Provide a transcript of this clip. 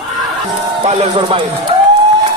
Baal leen ko bàyyi.